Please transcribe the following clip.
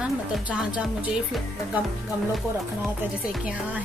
मतलब जहाँ जहाँ मुझे गमलों को रखना होता है, जैसे कि यहाँ।